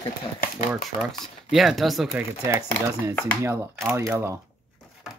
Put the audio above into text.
A taxi. Four trucks. Yeah, it does look like a taxi, doesn't it? It's in yellow, all yellow.